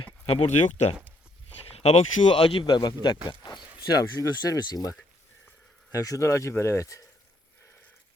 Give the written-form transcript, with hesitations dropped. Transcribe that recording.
Ha burada yok da. Ha bak şu acı biber, bak bir dakika. Hüseyin abi şunu gösterir misin bak. Ha şuradan acı biber, evet.